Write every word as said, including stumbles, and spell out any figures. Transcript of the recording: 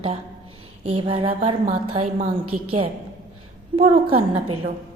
এবার আবার মাথায় মাংকি ক্যাপ, বড় কান্না পেল।